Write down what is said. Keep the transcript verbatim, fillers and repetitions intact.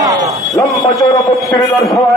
লম্বা চৌড়া বক্তৃতার সময়।